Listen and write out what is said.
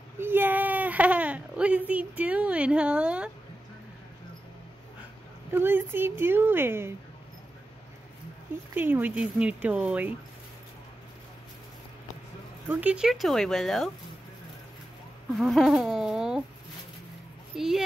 Yeah! What is he doing, huh? What is he doing? He's playing with his new toy. Go get your toy, Willow. Oh, yeah.